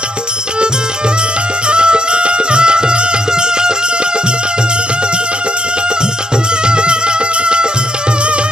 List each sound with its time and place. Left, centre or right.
1.7 s music: right
6.6 s music: right